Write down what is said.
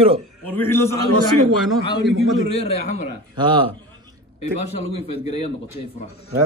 War wixii la socday. Waa subag waay no. Caawa ninkii ugu horreeyay reer Xamar ah. Ha. Ee baasha lagu invite gareeyaa noqotay fura.